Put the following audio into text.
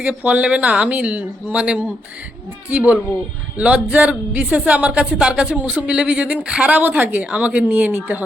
থেকে ফল নেবে না, আমি মানে কি বলবো, লজ্জার বিশেষে আমার কাছে তার কাছে মুসুম্বি লেবি যেদিন খারাপও থাকে আমাকে নিয়ে নিতে হয়।